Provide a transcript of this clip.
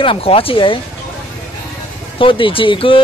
Làm khó chị ấy. Thôi thì chị cứ.